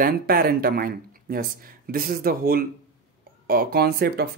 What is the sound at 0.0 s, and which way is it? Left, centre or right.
Speech, right.